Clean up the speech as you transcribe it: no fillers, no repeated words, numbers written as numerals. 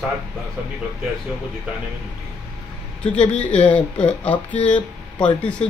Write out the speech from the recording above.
साथ सभी प्रत्याशियों को जिताने में जुटी है। क्योंकि अभी आपके पार्टी से।